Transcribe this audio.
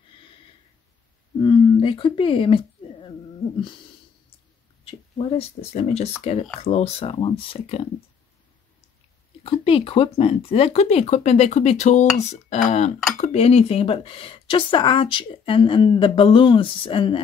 They could be, what is this? Let me just get it closer. 1 second. It could be equipment. There could be equipment. There could be tools. It could be anything, but just the arch and the balloons and